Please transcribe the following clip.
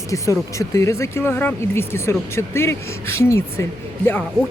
244 за кілограм і 244 шніцель.